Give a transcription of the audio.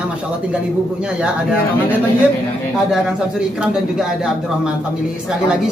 Masya Allah tinggal ibu-ibunya ya. Ada Mamanda Thayyib, ada Kang Samsuri Ikram dan juga ada Abdurrahman Family. Sekali lagi.